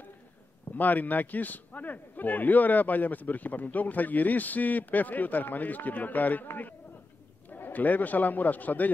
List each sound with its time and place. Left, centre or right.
0.7 s a man's voice: left